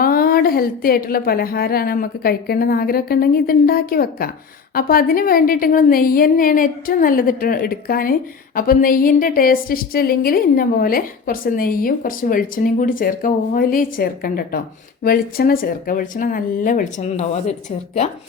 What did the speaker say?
ഒരുപാട് ഹെൽത്തി ആയിട്ടുള്ള പലഹാരമാണ്. നമുക്ക് കഴിക്കേണ്ടെന്ന് ആഗ്രഹമൊക്കെ ഉണ്ടെങ്കിൽ ഇത് ഉണ്ടാക്കി വെക്കാം. അപ്പോൾ അതിന് വേണ്ടിയിട്ട് നിങ്ങൾ നെയ്യ് തന്നെയാണ് ഏറ്റവും നല്ലത് എടുക്കാൻ. അപ്പോൾ നെയ്യിന്റെ ടേസ്റ്റ് ഇഷ്ടമില്ലെങ്കിൽ ഇന്ന പോലെ കുറച്ച് നെയ്യും കുറച്ച് വെളിച്ചെണ്ണയും കൂടി ചേർക്കുക. ഓയിൽ ചേർക്കണ്ട കേട്ടോ, വെളിച്ചെണ്ണ ചേർക്കുക. വെളിച്ചെണ്ണ നല്ല വെളിച്ചെണ്ണ ഉണ്ടാവും, അത് ചേർക്കുക.